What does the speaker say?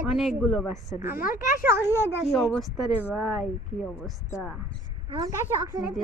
অনেকগুলো বাচ্চা দিবে। আমার কাছে চকলেট কি অবস্থা রে ভাই, কি অবস্থা। আমার কাছে চকলেট।